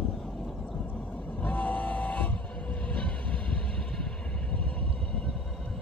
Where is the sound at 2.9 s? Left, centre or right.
Left.